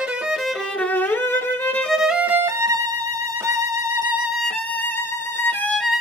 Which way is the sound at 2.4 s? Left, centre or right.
Right.